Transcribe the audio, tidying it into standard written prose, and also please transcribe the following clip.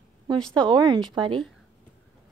Where's the orange, buddy?